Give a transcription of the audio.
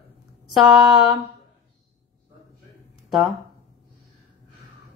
So, ito.